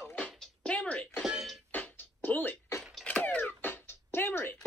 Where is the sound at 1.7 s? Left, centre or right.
Left.